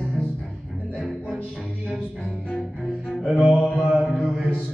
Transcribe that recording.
And then when she leaves me, and all I do is.